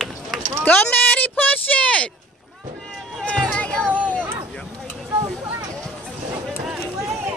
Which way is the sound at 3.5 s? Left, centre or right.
Left.